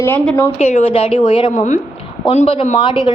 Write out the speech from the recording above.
170 அடி உயரமும் 9 மாடிகளும்.